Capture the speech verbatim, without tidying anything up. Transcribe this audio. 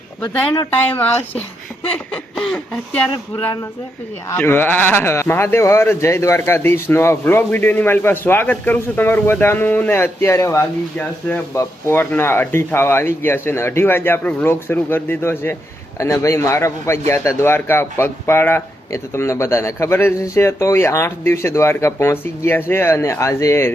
બધાયનો time આવશે. અત્યારે ભૂરાનો છે, પછી આપણો. વાહ. મહાદેવ હર, જય દ્વારકાધીશ. નો વ્લોગ વિડીયોની મારી પાસે સ્વાગત કરું છું તમારું બધાનું. ને અત્યારે વાગી ગયા છે બપોરના અઢી થવા આવી ગયા છે ને અઢી વાગે આપણો વ્લોગ શરૂ કરી દીધો છે. અને ભાઈ, મારા પપ્પા ગયા હતા દ્વારકા પગપાળા, એ તો તમને બધાને ખબર જ હશે. તો એ આઠ દિવસે દ્વારકા પહોંચી ગયા છે અને આજે.